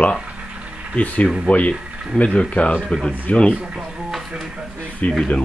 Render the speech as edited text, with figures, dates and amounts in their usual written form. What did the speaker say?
Voilà, ici vous voyez mes deux cadres de Johnny, suivi de